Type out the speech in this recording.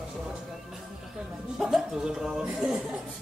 To zabrala.